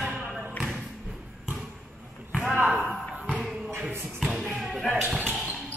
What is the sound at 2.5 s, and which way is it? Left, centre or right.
Slam, right.